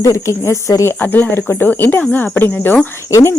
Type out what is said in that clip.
இருக்கீங்க, சரி அதெல்லாம் இருக்கட்டும், இந்தாங்க அப்படின்னதும் என்னங்க.